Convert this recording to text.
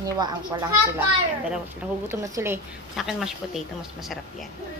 Hiniwaan ko lang sila. Ayan, dalawa sila. Gugutom na sila eh. Sa akin, mashed potato. Mas masarap yan.